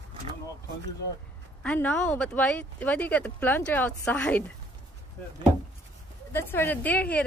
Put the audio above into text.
You don't know what plungers are? I know, but why do you get the plunger outside? Yeah, man. That's where the deer hit.